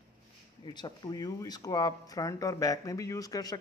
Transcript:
It's up to you. इसको आप front और बैक में भी यूज़ कर सकते।